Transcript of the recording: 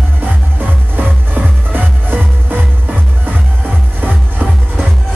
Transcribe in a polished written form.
(no speech)